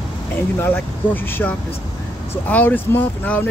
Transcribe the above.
And you know, I like to grocery shop. So all this month and all next.